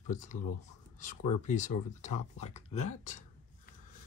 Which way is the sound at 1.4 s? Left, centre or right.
Centre.